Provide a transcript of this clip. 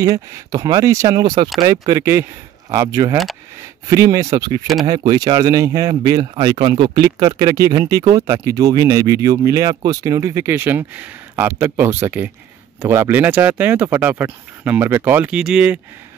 है। तो हमारे इस चैनल को सब्सक्राइब करके आप जो है फ्री में सब्सक्रिप्शन है, कोई चार्ज नहीं है। बेल आइकॉन को क्लिक करके रखिए घंटी को, ताकि जो भी नई वीडियो मिले आपको उसकी नोटिफिकेशन आप तक पहुंच सके। तो अगर आप लेना चाहते हैं तो फटाफट नंबर पे कॉल कीजिए।